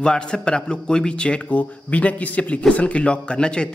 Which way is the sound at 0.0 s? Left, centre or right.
Left.